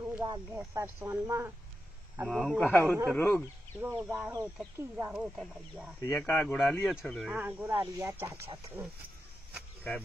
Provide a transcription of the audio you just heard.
राग है सरसों में। माहू का होत रोग? रोग आ होत, कीड़ा होत है भैया। तो ये का गुड़ालिया छोड़ रहे? हाँ, गुड़ालिया चाचा थे।